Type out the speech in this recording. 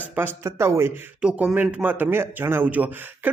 આસપાસ થતા હોય તો કોમેન્ટમાં તમે જણાવજો.